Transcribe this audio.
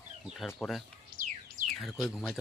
উঠার পরে আর কই ঘুমাইতে।